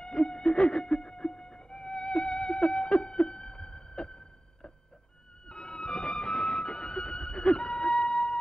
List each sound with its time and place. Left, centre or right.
0.0 s music: left